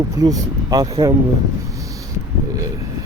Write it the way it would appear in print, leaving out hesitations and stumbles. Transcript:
Плюс Архем.